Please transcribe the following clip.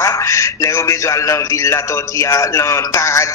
Lè yo bezwen al nan vil Latòti a, nan Paradi.